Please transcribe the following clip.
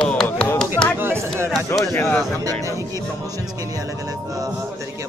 God bless you. हम देखते हैं कि प्रमोशंस के लिए अलग अलग तरीके।